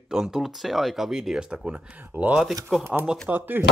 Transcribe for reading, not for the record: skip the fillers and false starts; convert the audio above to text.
On tullut se aika videosta, kun laatikko ammottaa tyhjää.